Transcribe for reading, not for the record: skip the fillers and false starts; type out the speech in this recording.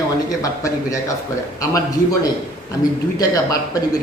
অনেকে বাটপারি করে কাজ করে। আমার জীবনে আমি 2 টাকা বাটপারি করে।